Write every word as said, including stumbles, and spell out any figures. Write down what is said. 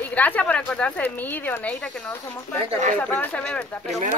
Y gracias por acordarse de mí, de Oneida, que no somos parte de El Salvador se ve, ¿verdad? Pero